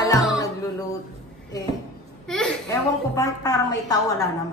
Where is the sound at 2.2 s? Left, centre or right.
Centre.